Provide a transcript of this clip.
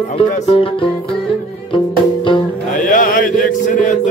عاوداس. هيا هيديك سنة.